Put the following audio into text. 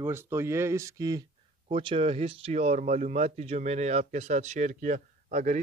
तो ये इसकी कुछ हिस्ट्री और मालूमात थी जो मैंने आपके साथ शेयर किया। अगर।